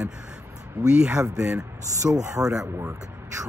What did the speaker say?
We have been so hard at work.